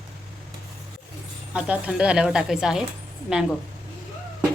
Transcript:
आता थंड झाल्यावर टाकायचं आहे मँगो.